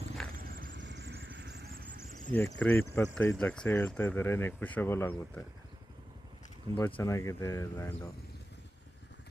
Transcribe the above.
ಎಕರೆ 25 ಲಕ್ಷ ಹೇಳ್ತಾ ಇದ್ದಾರೆ, ನೆಗೋಷಿಯಬಲ್ ಆಗುತ್ತೆ. ತುಂಬ ಚೆನ್ನಾಗಿದೆ ಲ್ಯಾಂಡು.